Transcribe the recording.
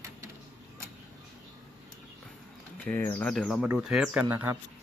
โอเค แล้วเดี๋ยวเรามาดูเทปกันนะครับ